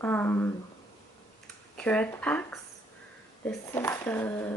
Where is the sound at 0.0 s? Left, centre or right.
Centre.